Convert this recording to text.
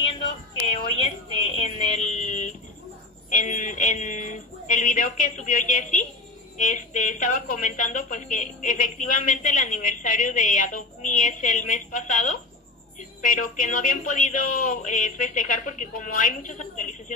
Viendo que hoy en el video que subió Jessie, estaba comentando pues que efectivamente el aniversario de Adopt Me es el mes pasado, pero que no habían podido festejar porque como hay muchas actualizaciones.